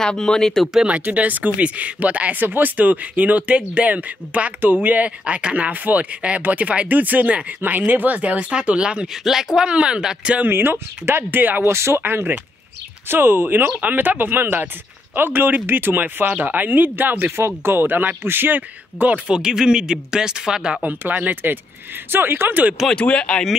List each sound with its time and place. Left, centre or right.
0.0 s speech: centre
1.1 s speech: right
10.5 s a man's voice: right
11.6 s speech: right
12.0 s a man's voice: right
17.4 s a man's voice: right
19.1 s speech: centre
21.0 s a man's voice: right
22.9 s speech: left